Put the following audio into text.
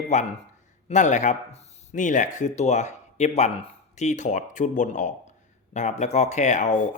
F1 นั่นแหละครับ นี่แหละคือตัว F1 ที่ถอดชุดบนออกนะครับ แล้วก็แค่เอา